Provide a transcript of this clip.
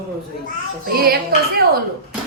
એ એક તો છે ઓલું.